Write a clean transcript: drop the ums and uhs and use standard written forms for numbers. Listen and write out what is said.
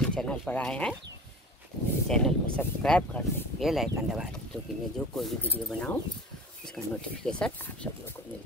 Channel पर आए हैं तो मेरे चैनल को सब्सक्राइब कर दें, बेल आइकन दबा दें, क्योंकि मैं जो कोई भी वीडियो बनाऊँ उसका नोटिफिकेशन आप सब लोग को मिलता।